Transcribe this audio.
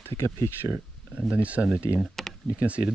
Take a picture and then you send it in. You can see the